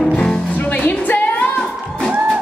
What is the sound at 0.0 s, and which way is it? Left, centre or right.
Music, centre.